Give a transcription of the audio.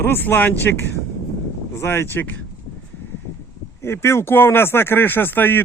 Русланчик, зайчик. И пивко у нас на крыше стоит.